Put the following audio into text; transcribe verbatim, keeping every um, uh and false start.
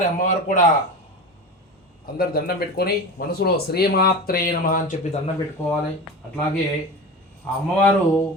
అమ్మవారు కూడా అందరు దండం పెట్టుకొని మనసులో శ్రీమాత్రే నమః అని చెప్పి దండం పెట్టుకోవాలి. అట్లాగే ఆ అమ్మవారు.